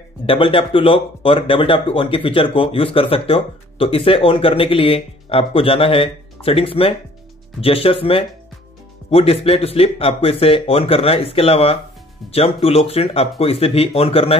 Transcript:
Double tap to lock और double tap to on के feature को यूज कर सकते हो। तो इसे ऑन करने के लिए आपको जाना है सेटिंग्स में, जेस्चर्स में, put display to sleep, आपको इसे ऑन करना है। इसके अलावा jump to lock screen, आपको इसे भी ऑन करना है।